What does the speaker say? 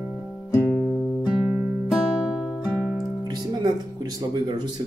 Prisimenat, kuris labai gražus ir